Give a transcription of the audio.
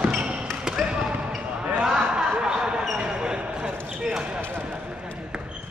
对啊。